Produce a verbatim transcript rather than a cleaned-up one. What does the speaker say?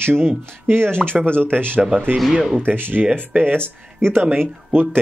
E a gente vai fazer o teste da bateria, o teste de F P S e também o teste